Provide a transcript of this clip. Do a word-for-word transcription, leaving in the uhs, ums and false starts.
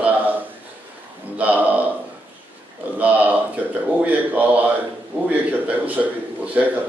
Da, da, da ćete uvijek, ovaj, uvijek ćete u sebi osjećati.